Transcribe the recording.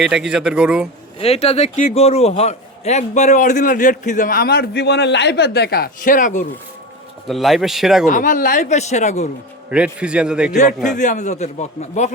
এটা কি জাতের গরু? এইটা যে কি গরু, একবারে অরিজিনাল রেড ফ্রিজিয়ান। আমার জীবনের লাইফের দেখা সেরা গরু। আপনার লাইফের সেরা গরু। আমার লাইফের সেরা গরু। রেড ফ্রিজিয়ান জাতের একটি বকনা। রেড ফ্রিজিয়ান জাতের বকনা।